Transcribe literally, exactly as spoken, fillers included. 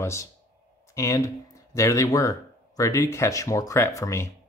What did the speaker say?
Was. And there they were, ready to catch more crap from me.